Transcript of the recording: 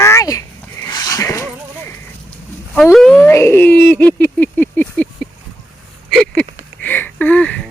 ย โอ้ย